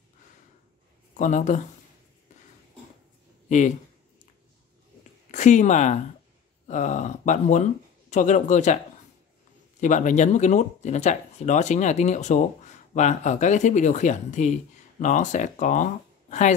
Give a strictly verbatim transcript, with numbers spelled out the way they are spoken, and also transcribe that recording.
Contactor. Thì khi mà uh, bạn muốn cho cái động cơ chạy thì bạn phải nhấn một cái nút thì nó chạy, thì đó chính là tín hiệu số. Và ở các cái thiết bị điều khiển thì nó sẽ có hai.